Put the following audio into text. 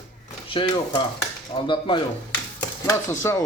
Şey yok ha. Aldatma yok. Nasılsa o.